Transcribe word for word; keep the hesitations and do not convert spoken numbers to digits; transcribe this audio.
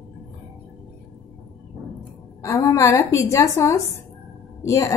अब हमारा pizza sauce ये।